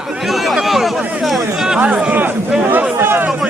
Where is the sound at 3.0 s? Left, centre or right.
Right.